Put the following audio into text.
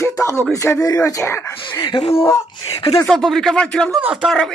Там много себя берете. Вот. Когда я стал публиковать, все равно на старом.